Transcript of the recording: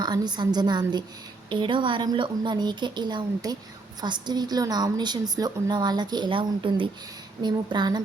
అని సంజన అంది. ఏడో వారంలో ఉన్న నీకే ఇలా ఉంటే ఫస్ట్ వీక్లో నామినేషన్స్లో ఉన్న వాళ్ళకి ఎలా ఉంటుంది? మేము ప్రాణం.